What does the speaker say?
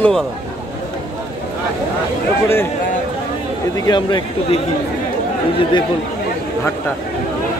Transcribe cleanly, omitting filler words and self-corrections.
ধন্যবাদ। তারপরে এদিকে আমরা একটু দেখি, এই যে দেখুন হাটটা।